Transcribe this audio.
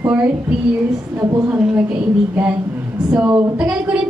4, 3 years na po kami magkaibigan. So, tagal ko rin.